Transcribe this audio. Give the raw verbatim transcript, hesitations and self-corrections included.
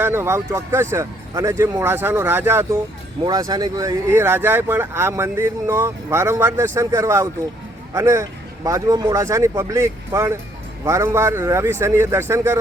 અને વાવ ચોક્કસ છે. અને જે મોડાસાનો રાજા હતો, મોડાસાની એ રાજાએ પણ આ મંદિરનો વારંવાર દર્શન કરવા આવતો અને બાજુમાં મોડાસાની પબ્લિક પણ વારંવાર રવિ શનિએ દર્શન કરવા.